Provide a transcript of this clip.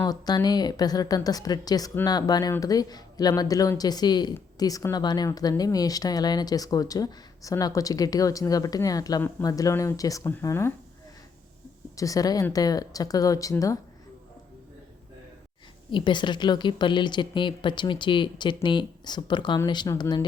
మొత్తాన్ని పెసరట్టు అంతా స్ప్రెడ్ చేసుకున్న బాగానే ఉంటుంది. ఇలా మధ్యలో ఉంచేసి తీసుకున్న బాగానే ఉంటుందండి. మీ ఇష్టం, ఎలా అయినా చేసుకోవచ్చు. సో నాకు కొంచెం గట్టిగా వచ్చింది కాబట్టి నేను అట్లా మధ్యలోనే ఉంచేసుకుంటున్నాను. చూసారా ఎంత చక్కగా వచ్చిందో. ఈ పెసరట్టులోకి పల్లీల చట్నీ, పచ్చిమిర్చి చట్నీ సూపర్ కాంబినేషన్ ఉంటుందండి.